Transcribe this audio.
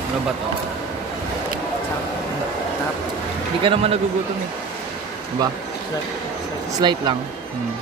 Ano ba to? Hindi ka naman nagugutom eh. Diba? Slight lang.